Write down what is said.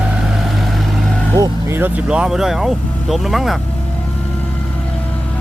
โอ้มีรถ10 ล้อมาด้วย เอ้าจมแล้วมั้งน่ะ